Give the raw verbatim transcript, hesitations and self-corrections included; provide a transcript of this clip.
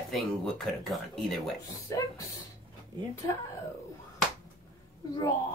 Thing could have gone either way. Six. Two. Raw.